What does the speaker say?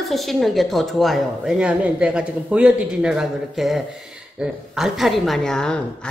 씻는 게 더 좋아요. 왜냐하면 내가 지금 보여드리느라 그렇게 알타리 마냥.